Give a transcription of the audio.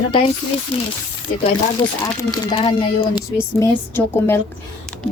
Meron tayong Swiss Miss. Ito ay bago sa aking tindahan ngayon. Swiss Miss Choco Milk.